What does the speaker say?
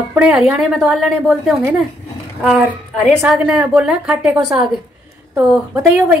अपने हरियाणा में तो आलने बोलते होंगे ना, और हरे साग ने बोलना है खाटे को साग। तो बताइए भाई।